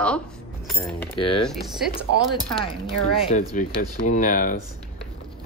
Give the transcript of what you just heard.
Very good. She sits all the time. You're right. She sits because she knows.